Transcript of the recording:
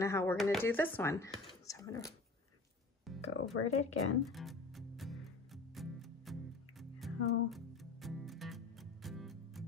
How we're gonna do this one. So I'm gonna go over it again. How.